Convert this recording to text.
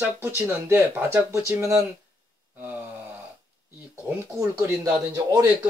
바짝 붙이는데 바짝 붙이면은 이 곰국을 끓인다든지 오래.